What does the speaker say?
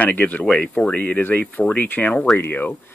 Kind of gives it away, 40. It is a 40 channel radio.